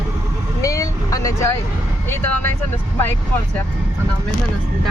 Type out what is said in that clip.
નીલ અને જય એ ત્રણેય છે ને બાઇક પર છે અને અમે છે ને.